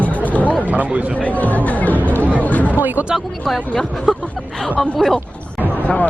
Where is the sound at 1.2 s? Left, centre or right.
Left.